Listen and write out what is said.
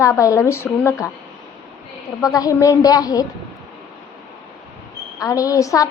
दाबायला विसरू नका. तर बघा, हे मेंढे आहेत आणि साप.